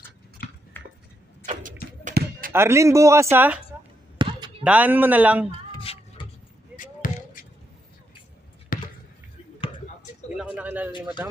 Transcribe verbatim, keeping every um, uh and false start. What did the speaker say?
Arlene, bukas ha. Daan mo na lang. Hindi na ako nakilala ni Madam.